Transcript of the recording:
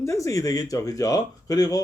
안정성이 되겠죠. 그죠? 그리고